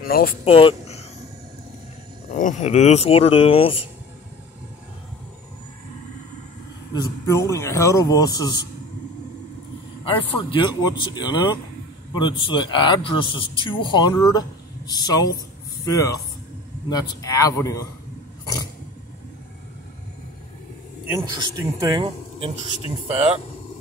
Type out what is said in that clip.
Enough, but well, it is what it is. This building ahead of us is, I forget what's in it, but it's the address is 200 South 5th, and that's Avenue. Interesting thing, interesting fact.